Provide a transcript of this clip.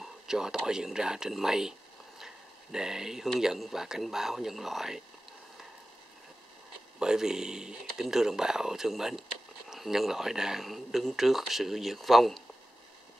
Cho tỏ hiện ra trên mây để hướng dẫn và cảnh báo nhân loại. Bởi vì, kính thưa đồng bào thương mến, nhân loại đang đứng trước sự diệt vong.